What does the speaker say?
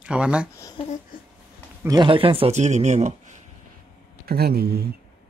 好玩吗？你要来看手机里面哦，看看你。